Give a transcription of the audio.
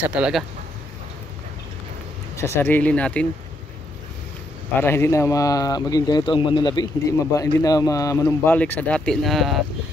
Talaga sa sarili natin para hindi na maging ganito ang Manila Bay, hindi na manumbalik sa dati na.